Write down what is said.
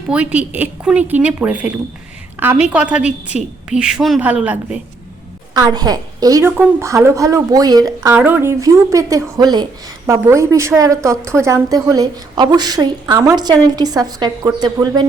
বইটি এক্ষুনি কিনে পড়ে ফেলুন, আমি কথা দিচ্ছি ভীষণ ভালো লাগবে। আর হ্যাঁ, এই রকম ভালো ভালো বইয়ের আরও রিভিউ পেতে হলে বা বই বিষয়ে আরও তথ্য জানতে হলে অবশ্যই আমার চ্যানেলটি সাবস্ক্রাইব করতে ভুলবেন।